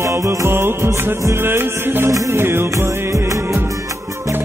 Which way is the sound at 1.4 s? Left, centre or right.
Right.